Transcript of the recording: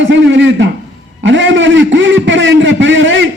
வெளியிட்டான். அதே மாதிரி கூலிப்படை என்ற பெயரை